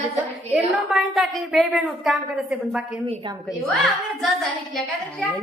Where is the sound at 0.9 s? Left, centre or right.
Centre.